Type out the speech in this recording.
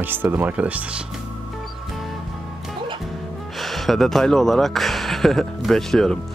İstedim arkadaşlar. Ve detaylı olarak bekliyorum.